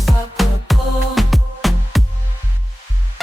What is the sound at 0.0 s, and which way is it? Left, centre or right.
Music, centre.